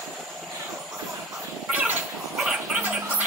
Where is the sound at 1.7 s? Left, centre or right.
Right.